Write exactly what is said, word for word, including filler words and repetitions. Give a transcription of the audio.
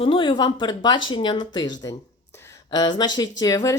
Пропоную вам передбачення на тиждень. Е, Значить, вирішила.